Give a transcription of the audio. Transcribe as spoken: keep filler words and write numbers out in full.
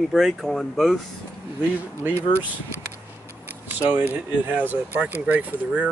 Brake on both levers, so it, it has a parking brake for the rear.